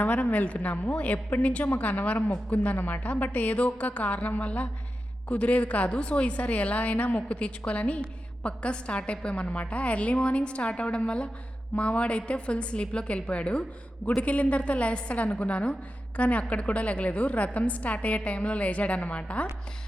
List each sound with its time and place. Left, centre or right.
0.0 s a woman's voice: left